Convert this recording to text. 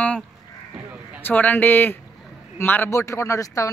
చూడండి, మరబోట్లు కూడా నడుస్తూ.